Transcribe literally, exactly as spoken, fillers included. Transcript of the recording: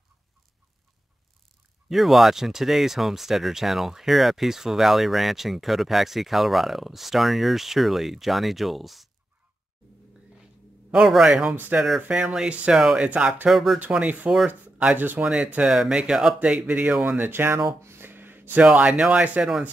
You're watching today's Homesteader Channel here at Peaceful Valley Ranch in Cotopaxi, Colorado, starring yours truly, Johnny Jules. All right, Homesteader family, so it's October twenty-fourth. I just wanted to make an update video on the channel. So I know I said on